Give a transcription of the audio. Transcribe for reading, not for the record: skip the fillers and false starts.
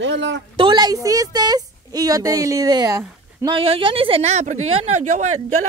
Tú la hiciste y yo te di la idea. No, yo no hice nada porque yo no, yo la